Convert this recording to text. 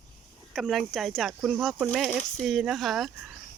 กำลังใจจากคุณพ่อคุณแม่ FC นะคะ